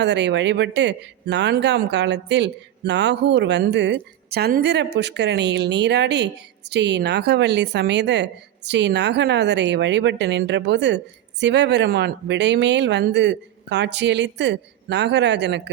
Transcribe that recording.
வழிபட்டு நான்காம் காலத்தில் நாகூர் வந்து சந்திர புஷ்கரணியில் நீராடி ஸ்ரீ நாகவல்லி சமேத ஸ்ரீ நாகநாதரை வழிபட்டு நின்றபோது சிவபெருமான் விடைமேல் வந்து காட்சியளித்து நாகராஜனுக்கு.